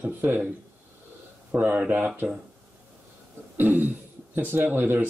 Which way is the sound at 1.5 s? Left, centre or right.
Right.